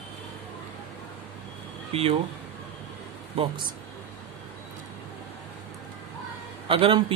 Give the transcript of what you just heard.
PO box. अगर हम